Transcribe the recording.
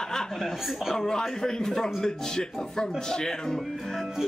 Arriving from the gym. From gym.